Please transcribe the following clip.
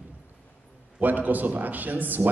What course of actions?